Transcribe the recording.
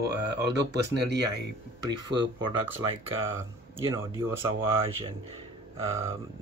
Although personally I prefer products like you know, Dior Sauvage and